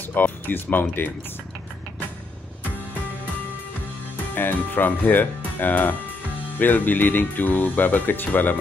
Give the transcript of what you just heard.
Of these mountains. And from here, we'll be leading to Baba Kachhi Wala.